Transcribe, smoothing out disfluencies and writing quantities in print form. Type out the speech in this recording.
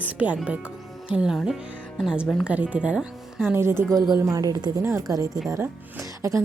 Crispy ಆಗಬೇಕು. ಇಲ್ಲಿ ನೋಡಿ, ನನ್ನ ಹಸ್ಬೆಂಡ್ ಕರೀತಿದ್ದಾರೆ. ನಾನು ಈ ರೀತಿ ಗೋಲ್ ಗೋಲ್ ಮಾಡಿಡ್ತಿದ್ದೀನಿ, ಅವ್ರು ಕರೀತಿದ್ದಾರೆ. ಯಾಕಂದರೆ.